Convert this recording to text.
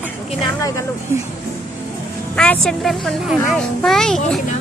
กินน้ำอะไรกันลูก มาฉันเป็นคนถ่ายไม่ ไม่ กินน้ำ